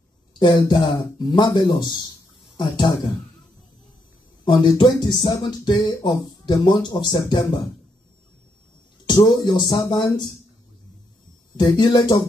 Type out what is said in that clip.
Elder Marvelous Ataga, on the 27th day of the month of September, through your servant, the elect of